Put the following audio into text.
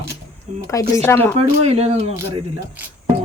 നമുക്ക് പരിശ്രമം. ഇഷ്ടപ്പെടുവോ ഇല്ലയോന്നൊന്നും നമുക്കറിയത്തില്ല.